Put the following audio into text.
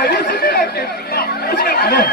उसने।